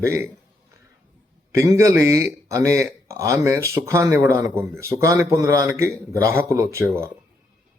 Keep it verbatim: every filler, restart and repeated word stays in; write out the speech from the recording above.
పింగళి అనే ఆమె సుఖాన్ని ఇవ్వడానికి ఉంది. సుఖాన్ని పొందడానికి గ్రాహకులు వచ్చేవారు.